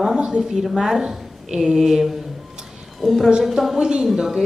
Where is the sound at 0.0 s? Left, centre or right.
Right.